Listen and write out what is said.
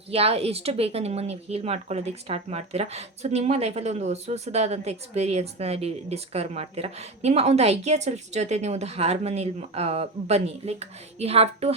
ಎಷ್ಟು ಬೇಗ ನಿಮ್ಮನ್ನು ನೀವು ಹೀಲ್ ಮಾಡ್ಕೊಳ್ಳೋದಕ್ಕೆ ಸ್ಟಾರ್ಟ್ ಮಾಡ್ತೀರಾ, ಸೊ ನಿಮ್ಮ ಲೈಫಲ್ಲಿ ಒಂದು ಹೊಸ ಹೊಸದಾದಂಥ ಎಕ್ಸ್ಪೀರಿಯನ್ಸ್ನ ಡಿಸ್ಕವರ್ ಮಾಡ್ತೀರಾ. ನಿಮ್ಮ ಒಂದು ಹೈಯರ್ ಸೆಲ್ಫ್ ಜೊತೆ ನೀವು ಒಂದು ಹಾರ್ಮನಿಲಿ ಬನ್ನಿ. Like, you have to.